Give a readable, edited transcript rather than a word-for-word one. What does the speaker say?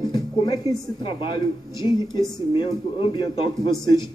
Como é que é esse trabalho de enriquecimento ambiental que vocês